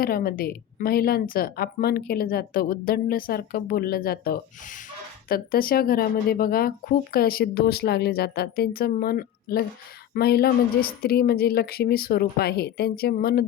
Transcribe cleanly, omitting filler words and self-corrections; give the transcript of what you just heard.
घरामध्ये महिलांचं अपमान केलं जातं, उद्दंडसारखं बोललं जातं, तर तशा घरामध्ये बघा खूप काही असे दोष लागले जातात. त्यांचं मन महिला म्हणजे स्त्री म्हणजे लक्ष्मी स्वरूप आहे. त्यांचे मन.